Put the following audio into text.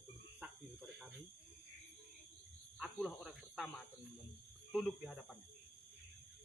Lebih sakti daripada kami. Akulah orang pertama akan tunduk di hadapannya.